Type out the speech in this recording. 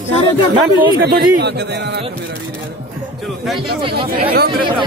Ma'am pose कर दो जी।